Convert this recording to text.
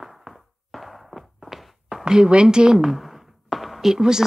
They went in. It was a